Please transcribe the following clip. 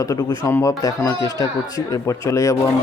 যতটুকু সম্ভব দেখানোর চেষ্টা করছি। এরপর চলে যাব আমরা।